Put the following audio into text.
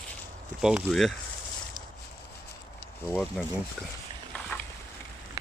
To pauzuję. To ładna gąska.